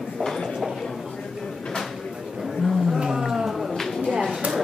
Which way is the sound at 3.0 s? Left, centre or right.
Centre.